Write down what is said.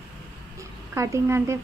Cutting అంటే.